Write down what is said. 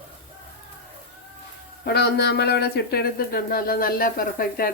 ഇവിടെ ഒന്ന് നമ്മളിവിടെ ചുട്ടെടുത്തിട്ടുണ്ട്. നല്ല നല്ല പെർഫെക്റ്റ്.